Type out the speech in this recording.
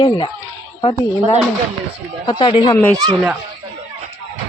ഇല്ല. ഇപ്പം എന്താണ്, ഇപ്പം തടി സമ്മതിച്ചില്ല.